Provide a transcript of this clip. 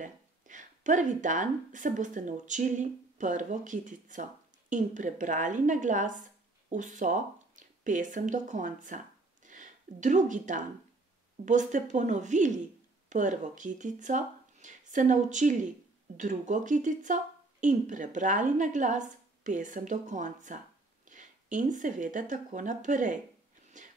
Prvi dan se boste naučili prvo kitico in prebrali na glas vso pesem do konca. Drugi dan boste ponovili prvo kitico, se naučili drugo kitico in prebrali na glas pesem do konca. In seveda tako naprej.